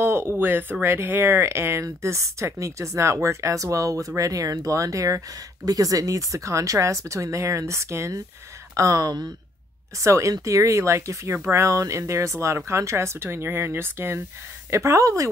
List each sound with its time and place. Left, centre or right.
0.0 s speech: right
8.7 s speech: right
9.9 s speech: right